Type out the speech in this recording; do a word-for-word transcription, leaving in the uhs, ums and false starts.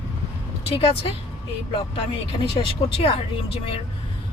ঠিক আছে, এই ব্লগটা আমি এখানে শেষ করছি। আর রিমঝিমের।